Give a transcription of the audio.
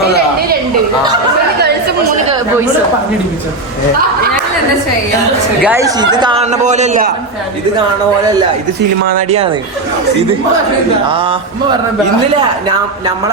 രണ്ട് രണ്ട്, മൂന്ന് ഗേൾസും മൂന്ന് ബോയ്സും. ഗൈസ്, ഇത് കാണുന്ന പോലെയല്ല, ഇത് കാണുന്ന പോലെയല്ല, ഇത് സിനിമാ നടിയാണ് ഇത്. ആ, ഇന്നലെ നമ്മളെ.